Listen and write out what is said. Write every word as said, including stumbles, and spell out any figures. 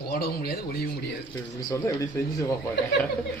ஓடவும் முடியாது, ஒளியவும் முடியாது. இப்படி சொன்னா எப்படி செஞ்சு பார்ப்பாங்க.